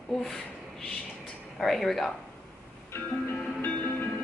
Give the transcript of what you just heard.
Oof, shit. All right, here we go.